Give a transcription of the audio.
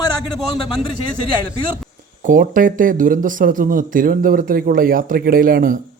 ആക്കിയിട്ട് പോകുന്ന മന്ത്രി ചെയ്ത് ശരിയായില്ല. തീർത്തും. കോട്ടയത്തെ ദുരന്ത സ്ഥലത്തുനിന്ന് തിരുവനന്തപുരത്തേക്കുള്ള യാത്രക്കിടയിലാണ്.